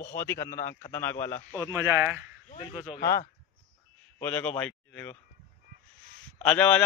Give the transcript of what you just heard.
बहुत ही खतरनाक खतरनाक वाला। बहुत मजा आया, दिल खुश हो गया। हाँ वो देखो भाई, देखो, आ जाओ आ जाओ।